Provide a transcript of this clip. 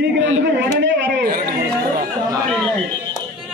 உடனே வரும்.